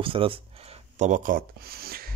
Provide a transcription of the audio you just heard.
ثلاث طبقات.